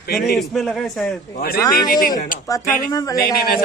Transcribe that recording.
नहीं, इसमें लगा है शायद। अरे नहीं, नहीं, नहीं, पत्थर में नहीं, नहीं, वैसा।